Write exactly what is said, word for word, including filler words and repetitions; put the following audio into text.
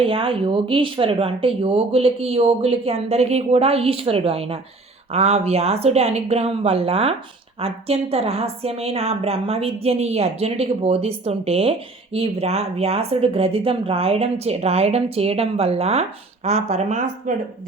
యోగీశ్వరుడు అంటే యోగులకి యోగులకి అందరికీ కూడా ఈశ్వరుడు ఆయన. ఆ వ్యాసుడి అనుగ్రహం వల్ల అత్యంత రహస్యమైన ఆ బ్రహ్మ విద్యని ఈ అర్జునుడికి బోధిస్తుంటే ఈ వ్రా వ్యాసుడు గ్రథితం రాయడం చే రాయడం చేయడం వల్ల ఆ పరమాత్ముడు.